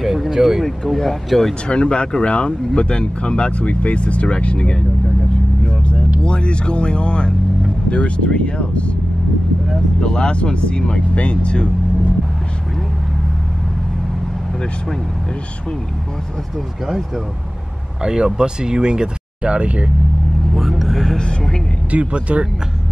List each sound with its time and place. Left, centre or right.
0.0 s a sound: centre
0.4 s speech: centre
0.7 s speech: centre
1.7 s speech: left
5.6 s vehicle: left
6.2 s speech: left
9.9 s speech: left
18.0 s speech: centre
20.8 s music: centre
21.2 s speech: left
21.9 s speech: right